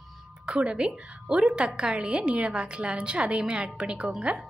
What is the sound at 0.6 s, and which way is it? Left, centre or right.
A woman's voice, centre.